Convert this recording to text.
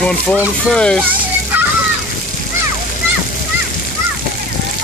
One full in the face.